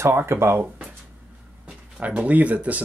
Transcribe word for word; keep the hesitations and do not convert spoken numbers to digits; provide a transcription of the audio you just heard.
Talk about, I believe that this